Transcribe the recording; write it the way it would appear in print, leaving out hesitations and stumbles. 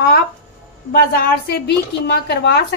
आप बाज़ार से भी कीमा करवा सकते।